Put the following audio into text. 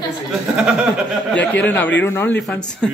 Ya quieren abrir un OnlyFans.